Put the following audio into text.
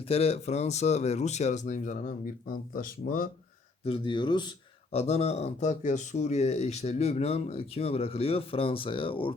İngiltere, Fransa ve Rusya arasında imzalanan bir antlaşmadır diyoruz. Adana, Antakya, Suriye, işte Lübnan kime bırakılıyor? Fransa'ya.